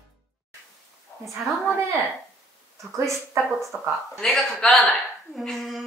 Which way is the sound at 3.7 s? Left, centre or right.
Right.